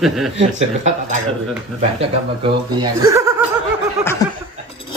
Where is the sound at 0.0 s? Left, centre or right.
Centre.